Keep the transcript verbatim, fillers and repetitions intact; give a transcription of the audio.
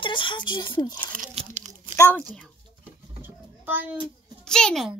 사주셨습니다. 까볼게요. 첫 번째는.